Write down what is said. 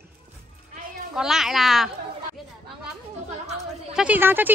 Còn lại là cho chị ra, cho chị.